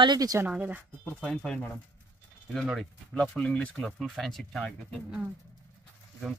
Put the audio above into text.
Quality ಚೆನ್ನಾಗಿದೆ. Super fine fine madam. ಇದು ನೋಡಿ, ಎಲ್ಲ full English colour, full fancy ಚೆನ್ನಾಗಿರುತ್ತೆ. ಇದೊಂದು.